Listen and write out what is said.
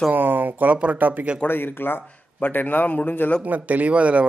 குழப்புற டாப்பிக்காக கூட இருக்கலாம். பட் என்னால் முடிஞ்ச அளவுக்கு நான் தெளிவாக இதில்.